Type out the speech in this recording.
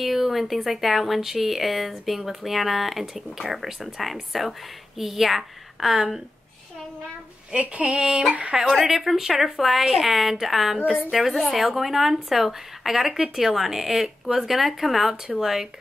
And things like that when she is being with Leanna and taking care of her sometimes. So yeah, it came, I ordered it from Shutterfly, and there was a sale going on, so I got a good deal on it. It was gonna come out to like